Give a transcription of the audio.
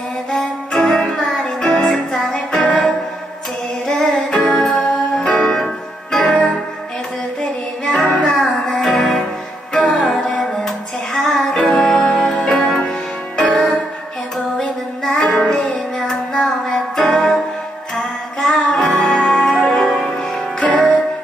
뱉은 말이 내 심장을 꾹 찌르고 문을 두드리면 너는 모르는 채 하고 뚱해 보이는 날 뛰면 너 왜 또 다가와.